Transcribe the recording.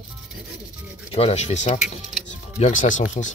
Tu vois, là, je fais ça. C'est pour bien que ça s'enfonce.